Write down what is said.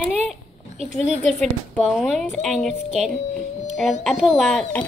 In it, it's really good for the bones and your skin. I put a lot. I